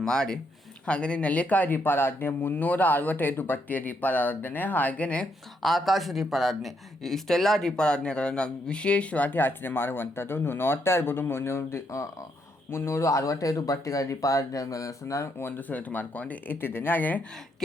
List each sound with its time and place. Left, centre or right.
0.0 s speech: centre
5.6 s speech: centre; by 15.3 s left
15.4 s speech: left
15.7 s speech: left
16.6 s speech: left